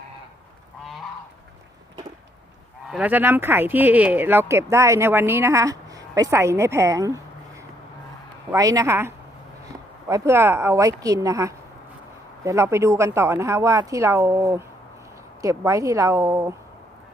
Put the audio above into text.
เดี๋ยวเราจะนำไข่ที่เราเก็บได้ในวันนี้นะคะ ไปใส่ในแผง ไว้นะคะ ไว้เพื่อเอาไว้กินนะคะ เดี๋ยวเราไปดูกันต่อนะคะ ว่าที่เรา เก็บไว้ที่เรา